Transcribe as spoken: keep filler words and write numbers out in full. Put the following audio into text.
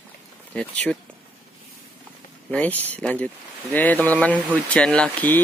Headshot. Nice, lanjut. Oke teman-teman, hujan lagi.